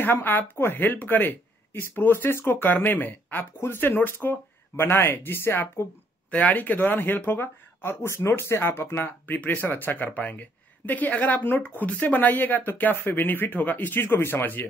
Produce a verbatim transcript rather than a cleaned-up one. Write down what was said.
हम आपको हेल्प करें इस प्रोसेस को करने में, आप खुद से नोट्स को बनाएं जिससे आपको तैयारी के दौरान हेल्प होगा और उस नोट से आप अपना प्रिपरेशन अच्छा कर पाएंगे। देखिए, अगर आप नोट खुद से बनाइएगा तो क्या बेनिफिट होगा, इस चीज को भी समझिए।